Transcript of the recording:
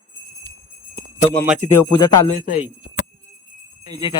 तो मम्माची देवपूजा चालू आहे सई. जे.